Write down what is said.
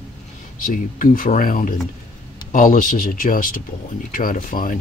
So you goof around and all this is adjustable, and you try to find.